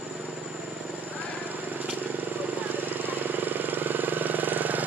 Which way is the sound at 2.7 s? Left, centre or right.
Right.